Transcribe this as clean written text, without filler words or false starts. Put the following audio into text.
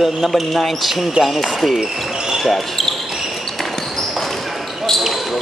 The number 9 Qing Dynasty catch.